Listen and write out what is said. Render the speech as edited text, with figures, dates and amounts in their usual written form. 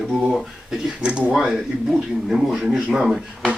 Було, яких не буває і бути не може між нами.